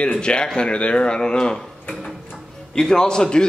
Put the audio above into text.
Get a jack under there, I don't know. You can also do